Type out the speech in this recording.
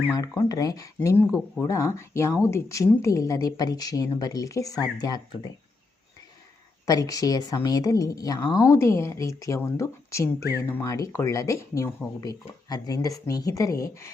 ಮಾಡಿಕೊಂಡ್ರೆ ನಿಮಗೂ ಕೂಡ ಯಾವುದೇ ಚಿಂತೆ ಇಲ್ಲದೆ ಪರೀಕ್ಷೆಯನ್ನು ಬರೀಲಿಕ್ಕೆ ಸಾಧ್ಯ ಆಗ್ತದೆ. ಪರೀಕ್ಷೆಯ ಸಮಯದಲ್ಲಿ ಯಾವುದೇ ರೀತಿಯ ಒಂದು ಚಿಂತೆಯನ್ನು ಮಾಡಿಕೊಳ್ಳದೆ ನೀವು ಹೋಗಬೇಕು. ಅದರಿಂದ ಸ್ನೇಹಿತರೆ.